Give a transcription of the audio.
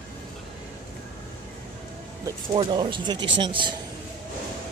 Like $4.50.